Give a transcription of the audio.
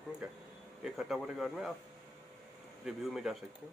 ठीक है, ये ख़त्म होने के बाद में आप रिव्यू में जा सकते हो।